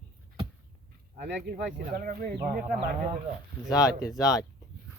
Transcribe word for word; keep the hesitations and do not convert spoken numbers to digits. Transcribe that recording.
আমি একদিন পাইছিলাম। যাইতে যাই।